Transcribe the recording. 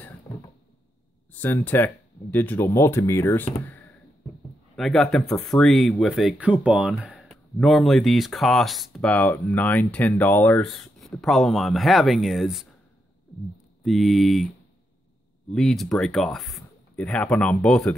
Centech digital multimeters. I got them for free with a coupon. Normally these cost about $9, $10. The problem I'm having is the leads break off. It happened on both of